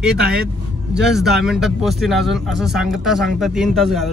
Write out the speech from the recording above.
येत आहेत, जस्ट 10 मिनिटात पोचतील अजून, असं सांगता सांगता 3 तास घालवले.